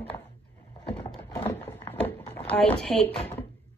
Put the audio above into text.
I take